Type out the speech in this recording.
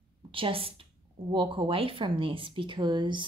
Just walk away from this because